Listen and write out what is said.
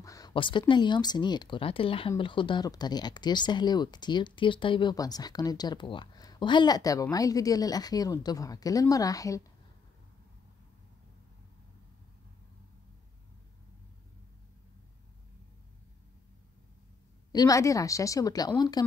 وصفتنا اليوم صينية كرات اللحم بالخضار وبطريقة كتير سهلة وكتير كتير طيبة، وبنصحكم تجربوها. وهلأ تابعوا معي الفيديو للأخير وانتبهوا على كل المراحل. المقادير على الشاشة وبتلاقوهم كمان.